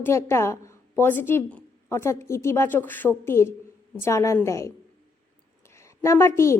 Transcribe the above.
একটা পজিটিভ অর্থাৎ ইতিবাচক শক্তির জানান দেয়। নাম্বার 3।